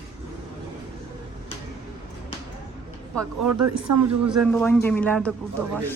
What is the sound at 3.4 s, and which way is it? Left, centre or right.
Speech, right.